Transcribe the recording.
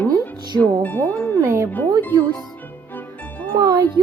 Нічого не боюсь. Маю.